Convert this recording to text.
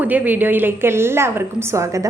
പുതിയ വീഡിയോയിലേക്ക് എല്ലാവർക്കും സ്വാഗതം.